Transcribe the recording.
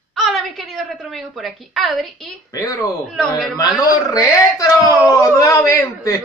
Hola mis queridos retromigos, por aquí Adri y Pedro, los hermanos Retro, nuevamente.